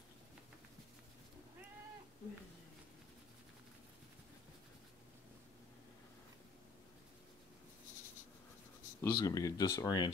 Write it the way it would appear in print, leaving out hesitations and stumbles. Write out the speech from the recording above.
This is going to be a disorienting.